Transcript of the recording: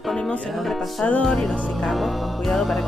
Ponemos en un repasador y lo secamos con cuidado para que